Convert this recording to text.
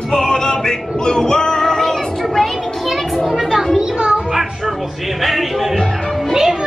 Explore the big blue world. Wait, Mr. Ray, we can't explore without Nemo. I'm sure we'll see him any minute now. Nemo!